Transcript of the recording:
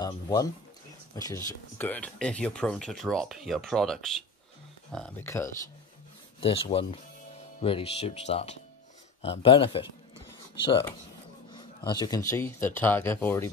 One, which is good if you're prone to drop your products, because this one really suits that benefit. So, as you can see, the tag I've already